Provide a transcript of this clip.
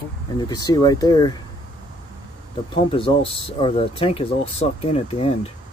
And you can see right there, the pump is all, or the tank is all sucked in at the end.